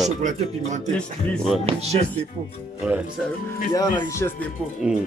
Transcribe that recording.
Chocolaté pimenté. Richesse des peaux. Il y a la richesse des peaux.